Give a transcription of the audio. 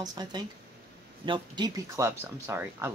I think. Nope, DP Clubs. I'm sorry. I